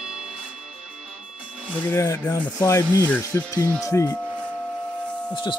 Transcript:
Look at that, down to 5 meters, 15 feet. Let's just